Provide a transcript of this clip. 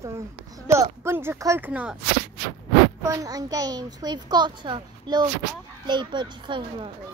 Look, bunch of coconuts. Fun and games. We've got a lovely bunch of coconuts.